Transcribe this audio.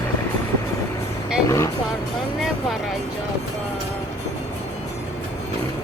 En yukarıda ne var acaba?